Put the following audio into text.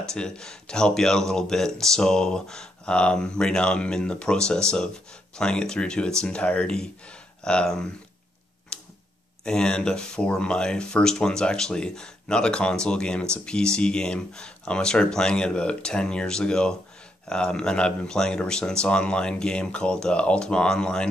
To help you out a little bit. So right now I'm in the process of playing it through to its entirety. And for my first one's actually not a console game, it's a PC game. I started playing it about 10 years ago, and I've been playing it ever since. Online game called Ultima Online.